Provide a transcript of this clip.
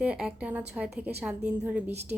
একটানা 6 থেকে 7 দিন ধরে বৃষ্টি।